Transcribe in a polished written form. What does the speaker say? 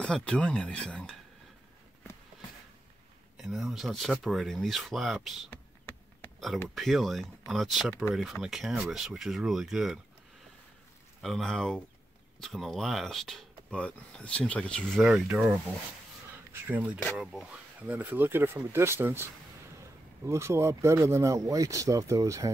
It's not doing anything. You know, it's not separating. These flaps that are peeling are not separating from the canvas, which is really good. I don't know how it's going to last, but it seems like it's very durable, extremely durable. And then if you look at it from a distance, it looks a lot better than that white stuff that was hanging.